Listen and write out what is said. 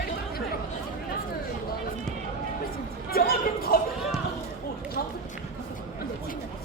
야, 그럼.